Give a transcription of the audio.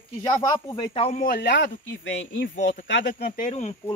Que já vai aproveitar o molhado que vem em volta, cada canteiro um por